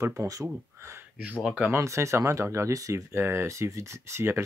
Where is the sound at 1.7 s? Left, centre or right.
Right.